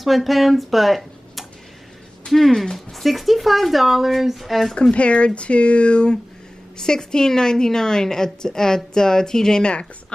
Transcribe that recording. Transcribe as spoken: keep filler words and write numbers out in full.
Sweatpants, but hmm, sixty-five dollars as compared to sixteen ninety-nine at, at uh, T J Maxx.